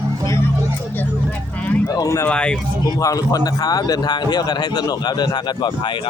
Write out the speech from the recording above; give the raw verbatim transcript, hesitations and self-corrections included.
พระองค์นารายณ์คุ้มครองทุกคนนะครับ เดินทางเที่ยวกันให้สนุกครับ เดินทางกันปลอดภัยครับ